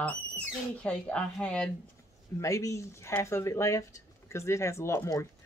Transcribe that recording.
Skinnycake, I had maybe half of it left because it has a lot more.